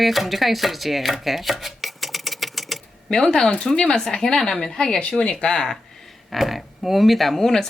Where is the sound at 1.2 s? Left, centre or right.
Centre.